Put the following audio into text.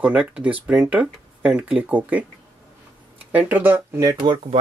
Connect this printer and click OK. Enter the network.